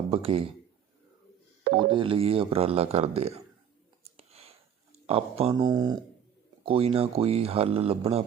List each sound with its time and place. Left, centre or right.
0.1 s speech: right
1.8 s speech: centre
4.0 s a sound: right
5.0 s speech: right